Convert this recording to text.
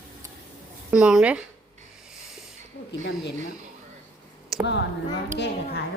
มองเด้ กินน้ำเย็นเนาะ บ่อันนั้นว่าแก้กับขาย